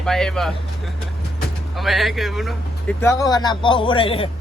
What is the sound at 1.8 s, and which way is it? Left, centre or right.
Speech, centre.